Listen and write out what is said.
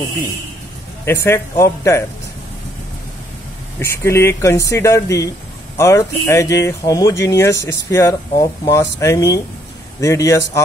B, effect of depth. इसके लिए consider the earth as a homogeneous sphere of mass m, radius.